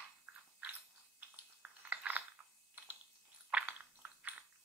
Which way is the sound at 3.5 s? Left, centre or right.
Centre.